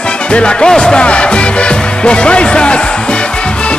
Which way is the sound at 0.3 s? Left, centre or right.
Left.